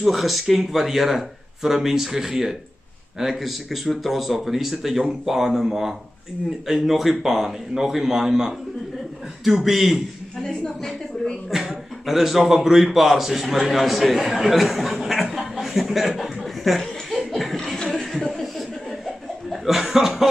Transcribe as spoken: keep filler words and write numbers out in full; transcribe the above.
So geskenk wat die Here vir 'n mens gegee het. En ek is ek is so trots daarop. En hier sit 'n jong pa en 'n ma. En, en nog nie pa nie, nog nie ma nie, maar to be. Hulle is nog net 'n broeipaar. Hulle is nog 'n broeipaar, soos Marina sê.